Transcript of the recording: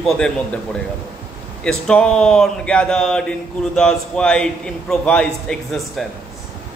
বিপদের মধ্যে পড়ে গেল। A storm gathered in Kuroda's quiet improvised existence.